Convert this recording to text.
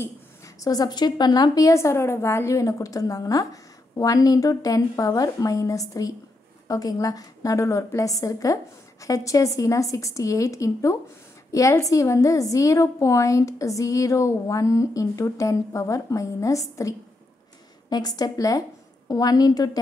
So substitute பண்ணலாம். பிஎஸ்ஆரோட value என்ன கொடுத்துருந்தாங்கன்னா 1 into 10 power minus 3. ஓகேங்களா? நடுவில் ஒரு ப்ளஸ் இருக்குது. ஹெச்எஸ்சினா 68 இன்ட்டு எல்சி வந்து 0.01 into 10 power minus 3. Next ஸ்டெப்பில் 1 இன்ட்டு